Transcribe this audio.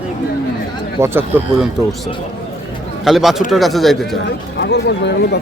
75 পর্যন্ত উঠছে। খালি বাছুরটার কাছে যাইতে চায়।